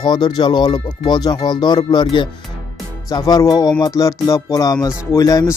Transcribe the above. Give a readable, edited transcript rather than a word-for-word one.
Bahodir Jalolov, Iqboljon Xoldorovlarga zafar va omadlar tilab qolamiz. O'ylaymiz.